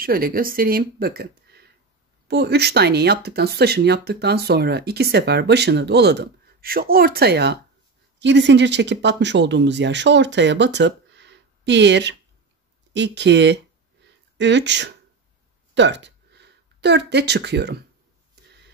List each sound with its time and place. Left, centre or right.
0.0 s speech: right